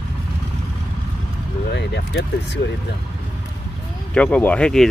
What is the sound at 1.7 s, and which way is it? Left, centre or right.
Vehicle, left.